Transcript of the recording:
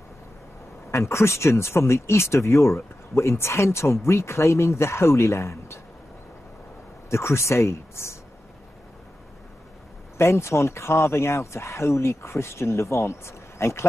And Christians from the east of Europe were intent on reclaiming the Holy Land. The Crusades. Bent on carving out a holy Christian Levant and